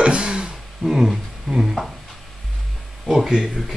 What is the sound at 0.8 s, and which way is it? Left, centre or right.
Speech, centre.